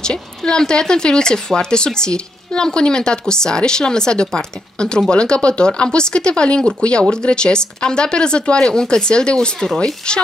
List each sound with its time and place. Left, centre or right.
0.0 s speech: centre